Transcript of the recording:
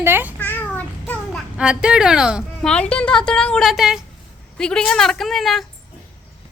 അത്ത ഇടുവാണോ? മാൾട്ടി എന്താ അത്തിടാൻ കൂടാത്തെ? നീ കൂടി ഇങ്ങനെ നടക്കുന്നാ?